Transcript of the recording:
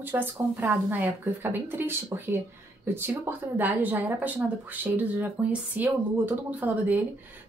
Tivesse comprado na época. Eu ia ficar bem triste, porque eu tive a oportunidade, eu já era apaixonada por cheiros, eu já conhecia o Lua, todo mundo falava dele.